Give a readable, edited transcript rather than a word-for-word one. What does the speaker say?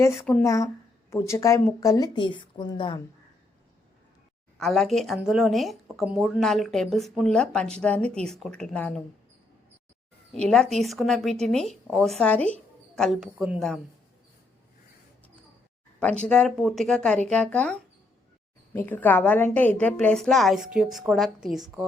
చేసుకున్న పుచ్చకాయ ముక్కల్ని తీసుకుందాం. అలాగే అందులోనే ఒక 3-4 టేబుల్ స్పూన్ల పంచదారని తీసుకుంటున్నాను. ఇలా తీసుకున్న వీటిని ఓసారి కలుపుకుందాం. పంచదార పూర్తిగా కరిగాక మీకు కావాలంటే ఇదే ప్లేస్లో ఐస్ క్యూబ్స్ కూడా తీసుకో.